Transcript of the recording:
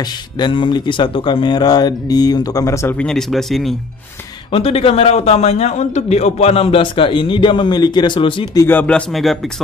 Dan memiliki satu kamera untuk kamera selfie-nya di sebelah sini. Untuk di kamera utamanya, untuk di Oppo A16K ini dia memiliki resolusi 13 MP.